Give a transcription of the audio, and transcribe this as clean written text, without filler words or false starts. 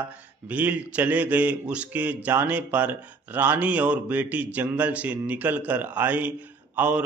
भील चले गए। उसके जाने पर रानी और बेटी जंगल से निकल कर आई और।